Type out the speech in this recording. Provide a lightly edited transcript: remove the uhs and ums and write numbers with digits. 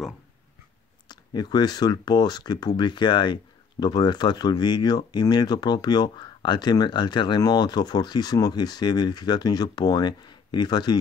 E questo è il post che pubblicai dopo aver fatto il video in merito proprio al terremoto fortissimo che si è verificato in Giappone e difatti.